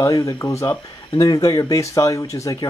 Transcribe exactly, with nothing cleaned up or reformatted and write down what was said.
Value that goes up, and then you've got your base value, which is like your